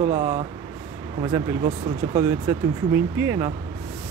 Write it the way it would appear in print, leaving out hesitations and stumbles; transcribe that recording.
Come sempre il vostro Gianclaudio 27, un fiume in piena.